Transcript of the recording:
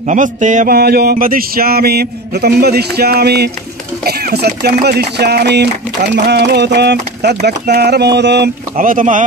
నమస్తే వాయో వదిష్యామి ఋతం వదిష్యామి సత్యం వదిష్యామి తన్మహాభూతో తద్వక్తారమోదో అవతు.